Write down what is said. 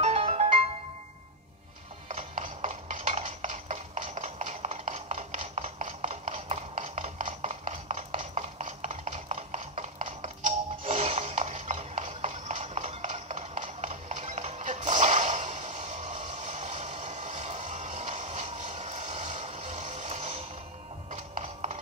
(no speech)